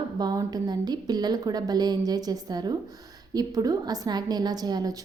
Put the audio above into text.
బాగుంటుందండి. పిల్లలు కూడా భలే ఎంజాయ్ చేస్తారు. ఇప్పుడు ఆ స్నాక్ని ఎలా చేయాలో.